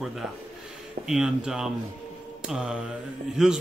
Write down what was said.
For that. And his